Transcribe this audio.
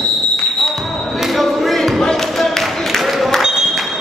Legal screen, white 17.